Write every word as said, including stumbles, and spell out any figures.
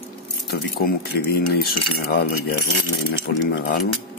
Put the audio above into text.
Το δικό μου κλειδί είναι ίσως μεγάλο για εδώ, ναι, είναι πολύ μεγάλο.